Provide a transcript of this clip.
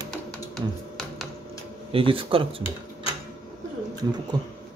응. 애기 숟가락 좀. 응, 포크.